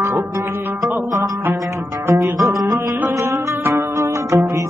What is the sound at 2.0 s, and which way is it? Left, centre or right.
Music, right.